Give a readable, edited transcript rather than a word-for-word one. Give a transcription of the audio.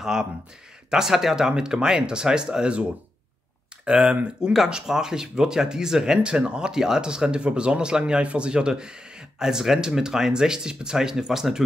Haben. Das hat er damit gemeint. Das heißt also, umgangssprachlich wird ja diese Rentenart, die Altersrente für besonders langjährig Versicherte, als Rente mit 63 bezeichnet, was natürlich